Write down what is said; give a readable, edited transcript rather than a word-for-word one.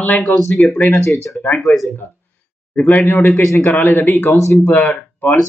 Online counselling ఎప్పుడైనా చేయొచ్చండి, rank wise ఏం కాదు. Triple IT notification ఇంకా రాలేదండి. ఈ కౌన్సిలింగ్ పాలసీ.